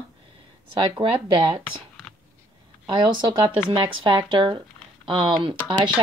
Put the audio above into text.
So I grabbed that. I also got this Max Factor eyeshadow.